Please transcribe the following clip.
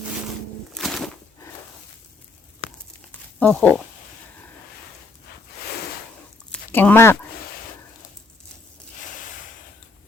โอ้โห เก่งมาก